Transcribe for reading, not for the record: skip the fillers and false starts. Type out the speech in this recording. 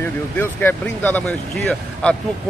Deus. Deus quer brindar na manhã desse dia a tua